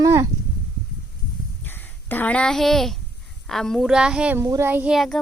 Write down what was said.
ધાણા હે, આ મૂરા હે, મૂરા હે. આ.